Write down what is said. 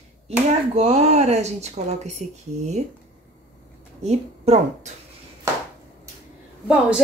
E agora a gente coloca esse aqui. E pronto. Bom,